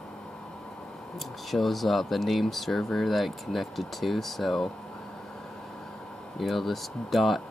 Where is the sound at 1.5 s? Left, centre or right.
Centre.